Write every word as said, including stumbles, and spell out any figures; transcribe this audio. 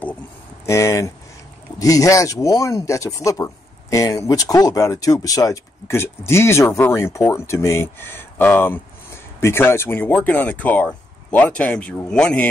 Of them. And he has one that's a flipper. And what's cool about it too, besides, because these are very important to me, um, because when you're working on a car, a lot of times your one hand